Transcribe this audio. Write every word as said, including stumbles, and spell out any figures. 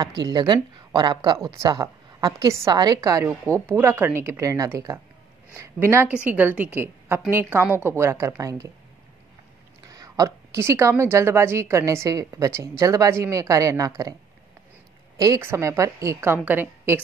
आपकी लगन और आपका उत्साह आपके सारे कार्यों को पूरा करने की प्रेरणा देगा। बिना किसी गलती के अपने कामों को पूरा कर पाएंगे। और किसी काम में जल्दबाजी करने से बचें, जल्दबाजी में कार्य ना करें। एक समय पर एक काम करें, एक।